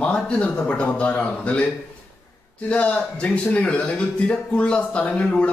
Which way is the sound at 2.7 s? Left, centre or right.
Centre.